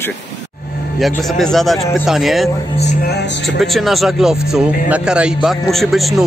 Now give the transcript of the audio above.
Jakby sobie zadać pytanie, czy bycie na żaglowcu na Karaibach musi być nudne?